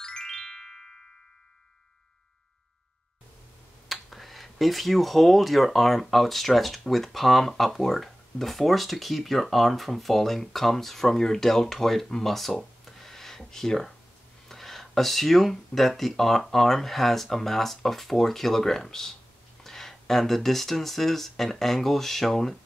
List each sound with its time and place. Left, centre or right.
0.0 s music: centre
3.9 s speech: centre